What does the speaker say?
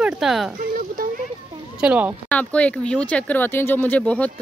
पड़ता। हम लोग बताऊं क्या करता है? चलो आओ, मैं आपको एक व्यू चेक करवाती हूँ जो मुझे बहुत।